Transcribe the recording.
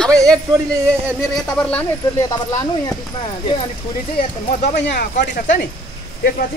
अब एक टोलीले मेरो यताबाट लानु, एक टोलीले यताबाट लानु, यहाँ बिचमा चाहिँ अनि छुरी चाहिँ म जब यहाँ कटिसक्छ नि त्यसपछि।